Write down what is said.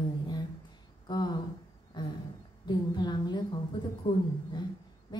นะ ก็ ดึงพลังเรื่องของพุทธคุณนะ